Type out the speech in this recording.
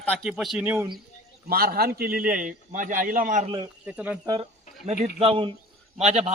टाकीपाशी नेऊन मारहाण केलेली आहे. माझ्या आईला मारलं, त्याच्यानंतर नदीत जाऊन माझ्या.